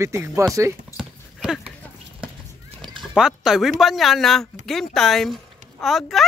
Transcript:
Pitigbas eh. Patay, Wembanyama, game time. Agay.